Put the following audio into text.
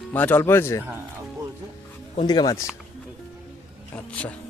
মাছ অল্প হয়েছে? হ্যাঁ, অল্প হয়েছে। কোন দিকে মাছ? আচ্ছা।